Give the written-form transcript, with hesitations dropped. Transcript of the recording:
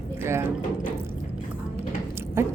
Ayan. Ay.